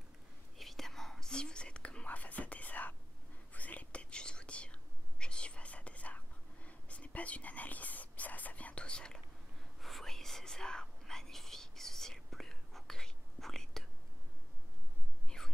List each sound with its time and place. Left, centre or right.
0.6 s whispering: centre
9.8 s whispering: centre
15.2 s whispering: centre